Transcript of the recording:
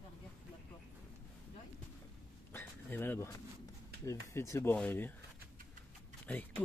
Faire gaffe la porte. Elle va là-bas. Elle fait de se barrer, lui. Allez, cours.